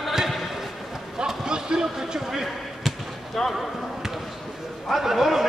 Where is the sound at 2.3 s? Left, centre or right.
Centre.